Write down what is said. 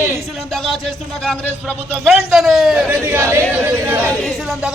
బీసీలను దగా చేస్తున్న కాంగ్రెస్ ప్రభుత్వం వెంటనే బీసీలను దగా.